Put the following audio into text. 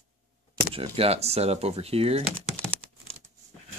which I've got set up over here.